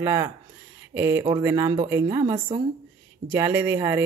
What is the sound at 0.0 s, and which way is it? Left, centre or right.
A woman's voice, centre.